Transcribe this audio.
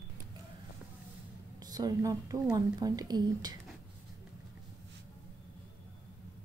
Sorry, not 2, 1.8.